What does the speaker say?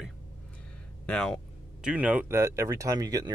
Now, do note that every time you get in your